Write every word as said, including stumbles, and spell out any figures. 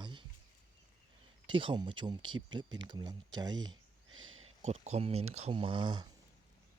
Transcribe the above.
ที่เข้ามาชมคลิปและเป็นกำลังใจ กดคอมเมนต์เข้ามา